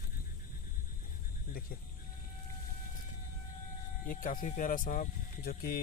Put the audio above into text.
देखिए ये काफ़ी प्यारा सांप जो कि।